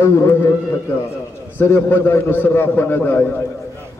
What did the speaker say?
Ew ruhên heke serê xwe dayîn û sirra xwe nedayîn.